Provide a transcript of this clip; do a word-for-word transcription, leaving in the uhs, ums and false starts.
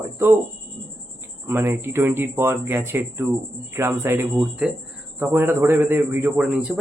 হয়তো মানে টি টোয়েন্টির পর গেছে একটু গ্রাম সাইডে ঘুরতে, তখন এটা ধরে বেঁধে ভিডিও করে নিয়েছে।